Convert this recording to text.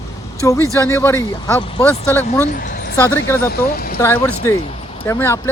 24 जानेवारी हा बस चालक म्हणून साजरा केला जातो, ड्रायव्हर्स डे. त्यामुळे आपल्या.